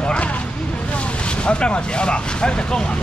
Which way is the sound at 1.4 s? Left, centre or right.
Left.